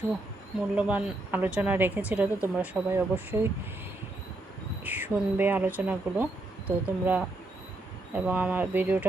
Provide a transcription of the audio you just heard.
মূল্যবান আলোচনা রেখেছিল, তো তোমরা সবাই অবশ্যই শুনবে আলোচনাগুলো। তো তোমরা এবং আমার ভিডিওটা।